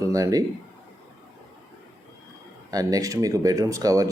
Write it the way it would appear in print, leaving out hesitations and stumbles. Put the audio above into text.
ఉందండి. And next మీకు bedrooms cover.